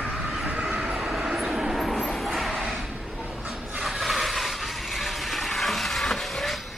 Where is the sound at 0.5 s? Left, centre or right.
Right.